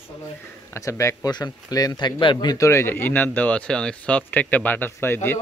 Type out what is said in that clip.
আচ্ছা, back portion plane থাকবে, আর ভিতরে যে ইনার দেওয়া আছে অনেক সফট একটা বাটারফ্লাই দিয়ে।